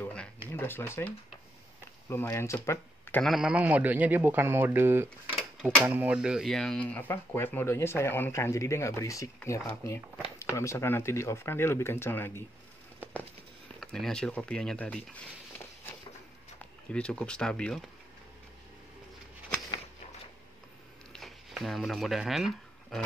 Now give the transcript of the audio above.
Nah, ini udah selesai, lumayan cepat karena memang modenya dia bukan mode yang apa, quiet modenya saya on kan, jadi dia nggak berisik nyetaknya. Kalau misalkan nanti di off kan dia lebih kencang lagi. Nah, ini hasil kopiannya tadi, jadi cukup stabil. Nah, mudah-mudahan.